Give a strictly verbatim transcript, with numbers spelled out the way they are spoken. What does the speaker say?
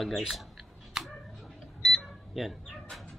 Guys. Yan.